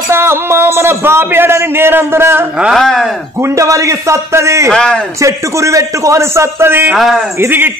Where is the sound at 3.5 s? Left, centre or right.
Right.